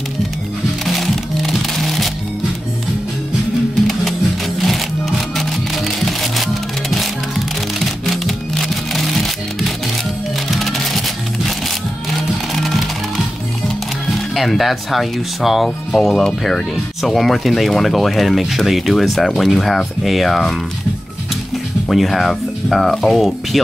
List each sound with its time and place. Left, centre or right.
0.8 s music: centre
4.6 s music: centre
10.5 s music: centre
12.5 s music: centre
14.3 s speech: centre
21.9 s speech: centre
23.1 s speech: centre